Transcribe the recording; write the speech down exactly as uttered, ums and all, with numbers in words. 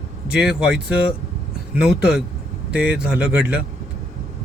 जे व्हायचं नव्हतं ते झालं, घडलं.